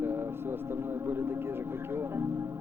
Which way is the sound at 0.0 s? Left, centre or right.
Right.